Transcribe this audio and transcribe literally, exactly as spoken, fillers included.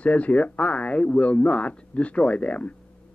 Says here, I will not destroy them.